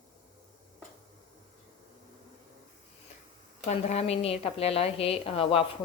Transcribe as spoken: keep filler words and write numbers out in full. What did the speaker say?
पंधरा मिनिट आपल्याला हे वाफवून.